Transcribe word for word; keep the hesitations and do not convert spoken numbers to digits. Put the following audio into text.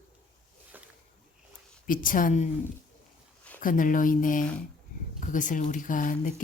비천 그늘로 인해 그것을 우리가 느끼.